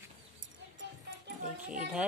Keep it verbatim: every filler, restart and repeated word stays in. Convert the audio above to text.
देखिए इधर।